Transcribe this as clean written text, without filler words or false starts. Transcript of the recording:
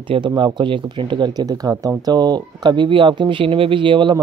है। तो मैं आपको ये प्रिंट करके दिखाता हूँ। तो कभी भी आपकी मशीन में भी ये वाला।